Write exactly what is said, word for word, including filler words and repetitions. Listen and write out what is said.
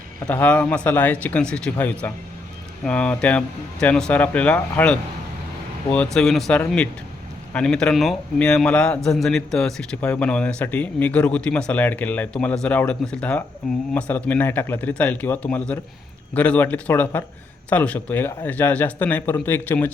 आता हा मसाला आहे चिकन सिक्स्टी फाईव्हचा. त्या त्यानुसार आपल्याला हळद व चवीनुसार मीठ. आणि मित्रांनो, मी मला झणझणीत सिक्स्टी फाईव्ह बनवण्यासाठी मी घरगुती मसाला ॲड केलेला आहे. तुम्हाला जर आवडत नसेल तर हा मसाला तुम्ही नाही टाकला तरी चालेल, किंवा तुम्हाला जर गरज वाटली तर थोडाफार चालू शकतो. हे जा जास्त नाही, परंतु एक चमच.